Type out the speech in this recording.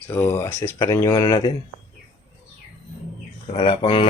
So, assess pa rin yung ano natin. Wala pang.